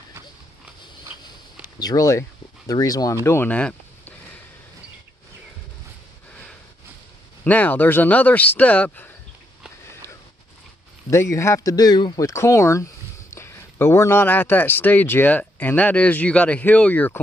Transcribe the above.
Is really the reason why I'm doing that. Now, there's another step that you have to do with corn, but we're not at that stage yet, and that is you got to hill your corn.